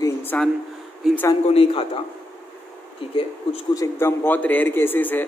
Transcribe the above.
इंसान इंसान को नहीं खाता, ठीक है। कुछ कुछ एकदम बहुत रेयर केसेस है।